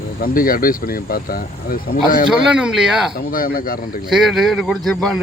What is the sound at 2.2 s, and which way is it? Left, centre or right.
Speech, centre.